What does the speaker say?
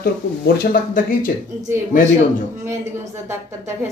Barishal doctor দেখিয়েছেন? জি, Mehendiganj. মেহেন্দিগঞ্জের doctor.